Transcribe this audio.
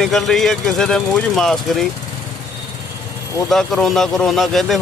نکل رہی ہے، کسے دے منہ چ ماسک نہیں۔ اوہدا کرونا کرونا کہندے۔